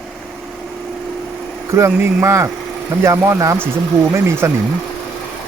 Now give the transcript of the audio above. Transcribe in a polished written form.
เครื่องนิ่งมาก น้ำยาหม้อน้ำสีชมพูไม่มีสนิม